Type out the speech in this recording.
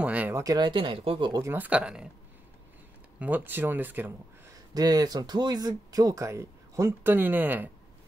もね、分けられてないとこういうことが起きますからね。もちろんですけども。で、その統一教会、本当にね、